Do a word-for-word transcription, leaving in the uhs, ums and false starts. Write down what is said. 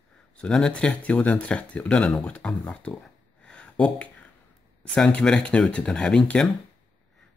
Så den är trettio och den trettio och den är något annat då. Och sen kan vi räkna ut den här vinkeln.